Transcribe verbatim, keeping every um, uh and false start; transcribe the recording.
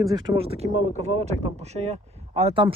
Więc jeszcze może taki mały kawałeczek tam posieję, ale tam.